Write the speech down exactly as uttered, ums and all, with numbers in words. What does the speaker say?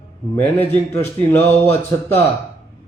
Managing trustee ન હોવા છતાં.